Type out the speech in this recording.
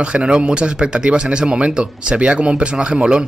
Nos generó muchas expectativas en ese momento, se veía como un personaje molón.